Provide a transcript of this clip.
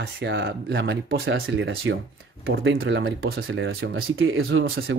la mariposa de aceleración, por dentro de la mariposa de aceleración. Así que eso nos asegura.